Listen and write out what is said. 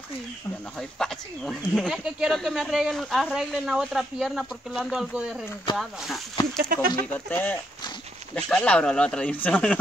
Yo no soy fácil. Es que quiero que me arreglen la otra pierna porque le ando algo de rengada. Conmigo te descalabro la otra de un solo.